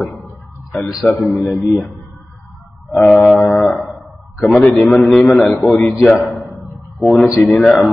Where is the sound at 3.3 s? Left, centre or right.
Centre.